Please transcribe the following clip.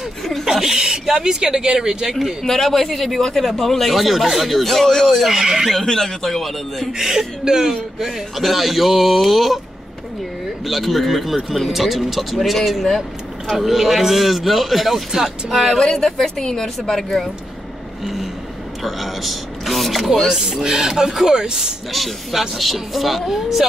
Y'all be scared to get it rejected. No, that boy CJ be walking up bone legged. If I get rejected, I get rejected. Yo. We're not gonna talk about that leg. No, go ahead. I be like, yo. Yeah. Be like, come here, come here, come here, come here. Let me talk to you. Let me talk to you. What it is, no. For real. What it is, no. Don't talk to me. All right, what is the first thing you notice about a girl? Her ass. No, of course. Of course. That shit fat. That shit fat. So.